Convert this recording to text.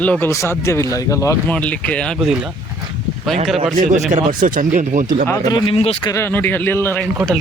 ಹೋಗಲು ಸಾಧ್ಯವಿಲ್ಲ. ಈಗ ಲಾಗ್ ಮಾಡಲಿಕ್ಕೆ ಆಗುದಿಲ್ಲ, ಭಯಂಕರ ಬರ್ಸೋ. ಬರ್ಸೋ ಚಂದ ಒಂದು ಬಂತಿಲ್ಲ. ಆದರೂ ನಿಮಗೋಸ್ಕರ ನೋಡಿ, ಅಲ್ಲೆಲ್ಲ ರೈನ್ ಕೋಟಲ್ಲಿ.